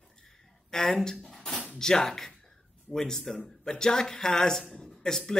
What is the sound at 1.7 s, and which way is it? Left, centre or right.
Speech, centre.